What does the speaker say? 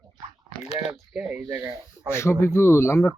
এই জায়গা থেকে এই জায়গা। শফিকুল, আমরা।